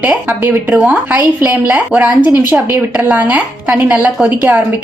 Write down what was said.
அப்படியே விட்டுருவோம். ஹை ஃப்ளேம்ல ஒரு 5 நிமிஷம் அப்படியே விட்டுறலாங்க. தண்ணி நல்லா கொதிக்க ஆரம்பிக்கும்.